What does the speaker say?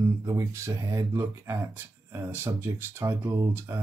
The weeks ahead, look at subjects titled